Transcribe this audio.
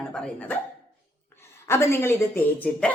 പറയുന്നത്. അപ്പൊ നിങ്ങൾ ഇത് തേച്ചിട്ട്